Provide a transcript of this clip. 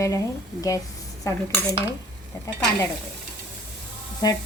आहे, गॅस चालू केलेला आहे. तर आता कांदा टाकूया. झट.